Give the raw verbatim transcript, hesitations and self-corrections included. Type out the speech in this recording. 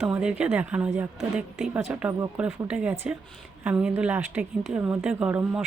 তোমাদেরকে দেখানো যাক। তো দেখতেই পাচ্ছ টকবক করে ফুটে গেছে। আমি কিন্তু লাস্টে কিন্তু এর মধ্যে গরম মশলা।